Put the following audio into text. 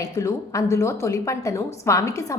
రైతులు అందులో తొలి పంటను స్వామికి.